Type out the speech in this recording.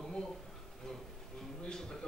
Тому вийшла така.